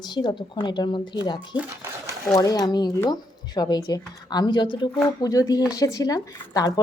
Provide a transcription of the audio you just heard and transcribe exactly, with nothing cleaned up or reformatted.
ততক্ষণ এটার মধ্যেই রাখি, পরে আমি এগুলো সবাই যে আমি যতটুকু পুজো দিয়ে এসেছিলাম তারপর।